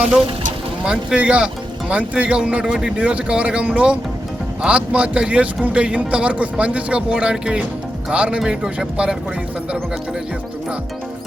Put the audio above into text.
మంత్రిగా ఉన్నటువంటి నియోజకవర్గంలో ఆత్మహత్య చేసుకుంటే ఇంతవరకు స్పందించకపోవడానికి కారణం ఏంటో చెప్పాలని కూడా ఈ సందర్భంగా తెలియజేస్తున్నా.